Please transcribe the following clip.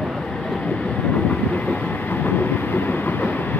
(no speech)